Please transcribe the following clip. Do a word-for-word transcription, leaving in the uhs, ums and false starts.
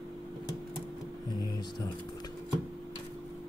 And here is the output.